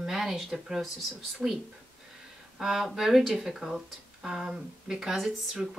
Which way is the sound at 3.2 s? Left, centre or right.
Centre.